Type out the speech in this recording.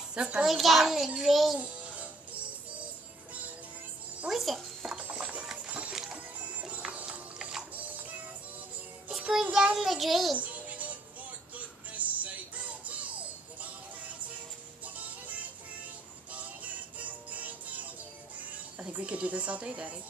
So fun to Going down watch. the drain. What is it? It's going down the drain. I think we could do this all day, Daddy.